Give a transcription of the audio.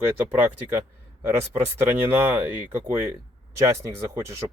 Эта практика распространена, и какой частник захочет, чтобы